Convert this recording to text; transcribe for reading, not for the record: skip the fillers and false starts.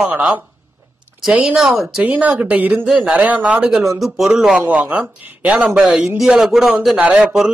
China கிட்ட இருந்து நிறைய நாடுகள் வந்து பொருள் வாங்குவாங்க. ஏன் நம்ம இந்தியால கூட வந்து நிறைய பொருள்.